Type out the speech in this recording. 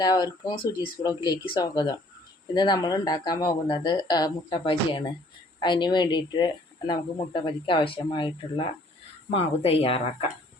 എല്ലാവർക്കും സുജീസ് വ്ളോഗിലേക്ക് സ്വാഗതം. ഇന്ന് നമ്മൾ ഉണ്ടാക്കാൻ പോകുന്നത് മുട്ട ബജിയാണ്. അതിന് വേണ്ടിയിട്ട് നമുക്ക് മുട്ട ബജിക്ക് ആവശ്യമായിട്ടുള്ള മാവ് തയ്യാറാക്കാം.